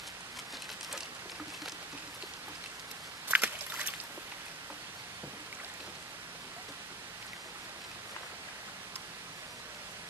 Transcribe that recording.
(no speech)